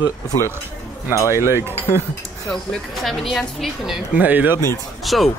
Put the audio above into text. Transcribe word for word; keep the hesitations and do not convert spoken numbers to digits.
Vlucht. Nou, heel leuk. Zo, gelukkig zijn we niet aan het vliegen nu. Nee, dat niet. Zo,